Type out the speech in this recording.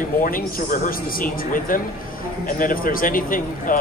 Morning to rehearse the scenes with them, and then if there's anything